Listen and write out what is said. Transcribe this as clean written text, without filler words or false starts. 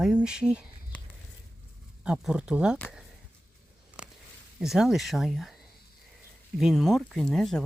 Мишій, а портулак залишаю. Він моркві не заважає.